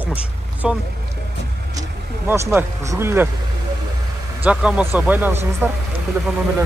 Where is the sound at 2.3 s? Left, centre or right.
Centre.